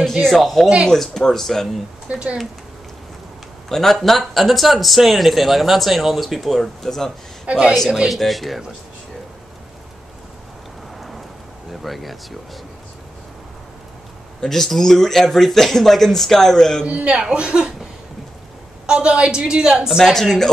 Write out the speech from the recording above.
He's a homeless person. Your turn. Like, not, and that's not saying anything. Like, I'm not saying homeless people are, that's not, well, I seem like a dick. Share. Whatever I got's yours. And just loot everything like in Skyrim. No. Although I do that in Skyrim. Imagine an